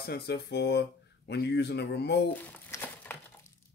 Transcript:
Sensor for when you're using a remote.